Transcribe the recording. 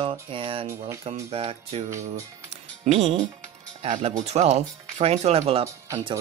And welcome back to me at level 12, trying to level up until